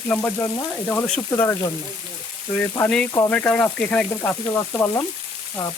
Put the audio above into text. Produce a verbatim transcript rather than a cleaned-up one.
নম্বর ঝর্ণা, এটা হলো সুপ্তধারা ঝর্ণা। তো এই পানি কমের কারণে আজকে এখানে একদম কাছে চলে আসতে পারলাম। আহ,